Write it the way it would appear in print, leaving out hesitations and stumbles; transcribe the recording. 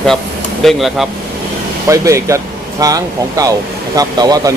ครับเด้งแล้วครับ ไฟเบรกจะค้างของเก่านะครับ แต่ว่าตอน